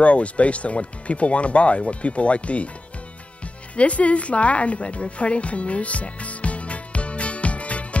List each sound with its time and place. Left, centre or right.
0.0 s speech: left
3.7 s music: left